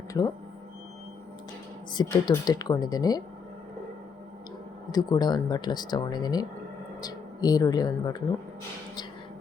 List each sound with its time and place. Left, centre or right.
1.9 s speech: centre
4.9 s speech: centre